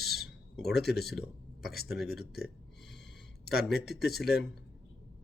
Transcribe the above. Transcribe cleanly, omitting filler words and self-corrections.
গড়ে তুলেছিল পাকিস্তানের বিরুদ্ধে। তার নেতৃত্বে ছিলেন।